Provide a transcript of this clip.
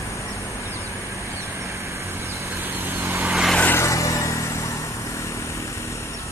(no speech)